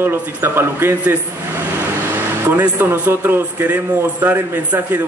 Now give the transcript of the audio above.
Los ixtapaluquenses. Con esto nosotros queremos dar el mensaje de